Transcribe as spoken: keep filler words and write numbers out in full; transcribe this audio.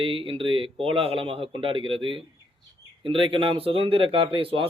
இன்று கோலாகலமாக கொண்டாடுகிறது. இன்றைக்கு நாம் சுதந்திர காற்றை சுவாச.